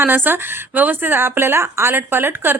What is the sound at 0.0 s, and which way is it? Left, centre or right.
Speech, right.